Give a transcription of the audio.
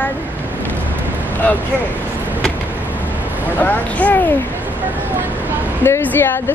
Okay. More bags? Okay. There's, yeah, this.